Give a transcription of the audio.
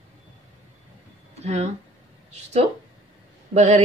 ها شفتوا بغرير.